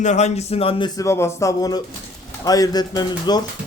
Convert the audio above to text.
Hangisinin annesi babası tabi onu ayırt etmemiz zor.